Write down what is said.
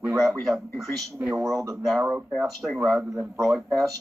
We have increasingly a world of narrowcasting rather than broadcasting.